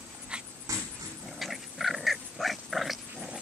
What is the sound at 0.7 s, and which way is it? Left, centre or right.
Dog, right.